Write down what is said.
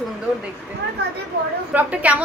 সুন্দর দেখতে। ফ্রকটা কেমন?